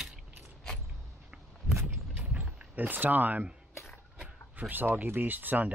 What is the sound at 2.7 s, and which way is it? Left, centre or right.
Speech, right.